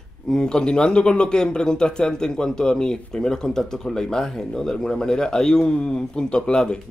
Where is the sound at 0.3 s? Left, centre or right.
Centre.